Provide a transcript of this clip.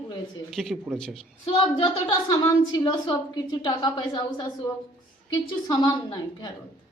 পুড়েছে। কি কি পুড়েছে? সব যতটা সামান ছিল সব কিছু, টাকা পয়সা উসা সব কিছু সামান নাই ফেরত।